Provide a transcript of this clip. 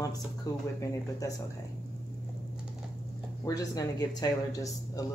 Lumps of Cool Whip in it, but that's okay. We're just gonna give Taylor just a little.